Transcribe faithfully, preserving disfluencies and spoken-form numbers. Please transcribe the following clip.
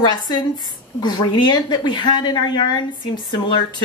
Fluorescence gradient that we had in our yarn seems similar to